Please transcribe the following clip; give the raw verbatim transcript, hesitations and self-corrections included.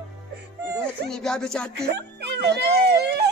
नहीं ब्याह बेचारती।